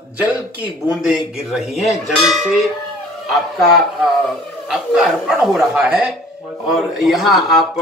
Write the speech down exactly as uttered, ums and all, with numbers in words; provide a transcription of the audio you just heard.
जल की बूंदें गिर रही हैं, जल से आपका आपका अर्पण हो रहा है। और यहाँ आप।